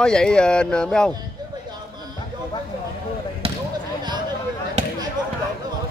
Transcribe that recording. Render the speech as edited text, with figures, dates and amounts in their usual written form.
Nói vậy biết không?